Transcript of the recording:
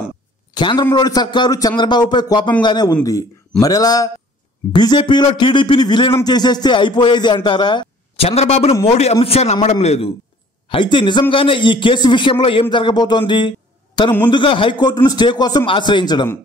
కేంద్రంలోని సర్కారు చంద్రబాబుపై కోపంగానే ఉంది. మరెలా? బీజేపీలో టీడీపీని విలీనం చేసేస్తే అయిపోయేది అంటారా? చంద్రబాబును మోడీ, అమిత్ షా నమ్మడం లేదు. అయితే నిజంగానే ఈ కేసు విషయంలో ఏం జరగబోతోంది? తను ముందుగా హైకోర్టును స్టే కోసం ఆశ్రయించడం.